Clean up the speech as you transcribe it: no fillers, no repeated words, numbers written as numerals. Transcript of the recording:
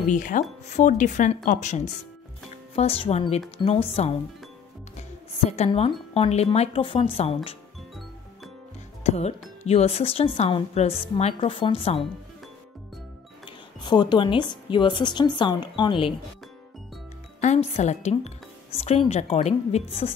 We have four different options. First one with no sound. Second one, only microphone sound. Third, your system sound plus microphone sound. Fourth one is your system sound only. I am selecting screen recording with system.